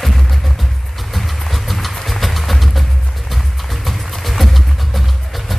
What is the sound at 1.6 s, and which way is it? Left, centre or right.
Vehicle, centre.